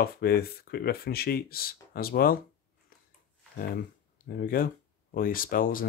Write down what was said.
Off with quick reference sheets as well. There we go. All your spells and